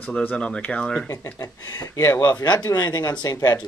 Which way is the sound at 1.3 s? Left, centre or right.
Left.